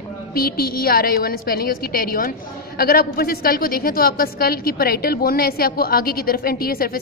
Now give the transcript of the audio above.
PTERION spelling है उसकी, टेरियन। अगर आप ऊपर से स्कल को देखें तो आपका स्कल की पराइटल बोन ना ऐसे आपको आगे की तरफ एंटीरियर सरफेस।